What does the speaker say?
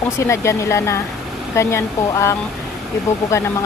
Kung sinadya nila na ganyan po ang ibubuga ng mga